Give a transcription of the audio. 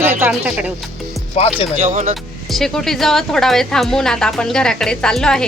आमच्याकडे होतं. पाच आहे ना. शेकोटीजवळ थोडा वेळ थांबून आता आपण घराकडे चाललो आहे.